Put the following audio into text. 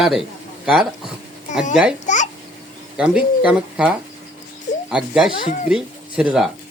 Kar agjai Kamri Kamakhya agjai Sigri Serra.